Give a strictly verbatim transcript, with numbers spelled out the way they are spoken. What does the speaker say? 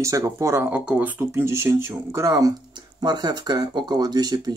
Mniejszego pora około stu pięćdziesięciu gram, marchewkę około dwieście pięćdziesiąt.